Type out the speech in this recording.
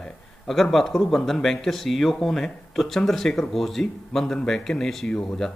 है। अगर बात करूं बंधन बैंक के सीईओ कौन है, तो चंद्रशेखर घोष जी बंधन बैंक के नए सीईओ हो जाते।